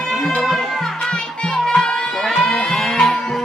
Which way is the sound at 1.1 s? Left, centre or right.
Left.